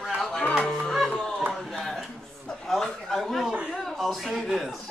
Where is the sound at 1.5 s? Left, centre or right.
Centre.